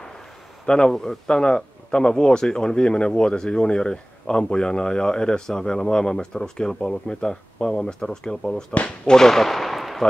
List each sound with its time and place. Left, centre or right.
0.7 s a man's voice: left; by 10.0 s centre